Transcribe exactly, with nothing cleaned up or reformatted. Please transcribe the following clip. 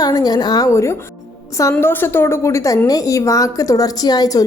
ഞാൻ ആ ഒരു സന്തോഷത്തോടു കൂടി തന്നെ ഈ വാക്ക് തുടർച്ചയായി ചൊല്ലി.